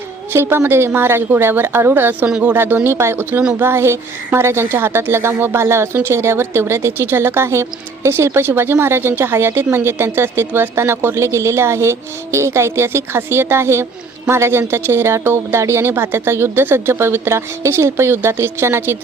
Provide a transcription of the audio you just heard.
शिल्पामध्ये महाराज घोड्यावर आरूढ असून घोडा दोन्ही पाय उचलून उभा आहे. महाराजांच्या हातात लगाम व भाला असून चेहऱ्यावर तीव्रतेची झलक आहे. हे शिल्प शिवाजी महाराजांच्या हयातीत म्हणजे त्यांचं अस्तित्व असताना कोरले गेलेले आहे. ही एक ऐतिहासिक खासियत आहे. महाराजांचा चेहरा, टोप, दाढी आणि भात्याचा युद्ध सज्ज पवित्रा हे शिल्प युद्धातील क्षणाची.